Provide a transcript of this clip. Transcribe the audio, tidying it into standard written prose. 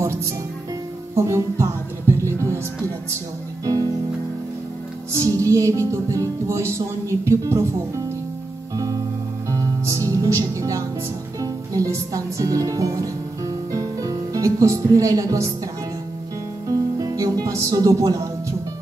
Forza come un padre per le tue aspirazioni. Sii lievito per i tuoi sogni più profondi. Sii luce che danza nelle stanze del cuore e costruirai la tua strada e un passo dopo l'altro.